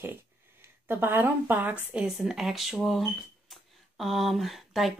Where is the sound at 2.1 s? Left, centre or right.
Centre.